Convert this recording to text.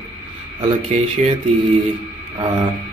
Alocasia, the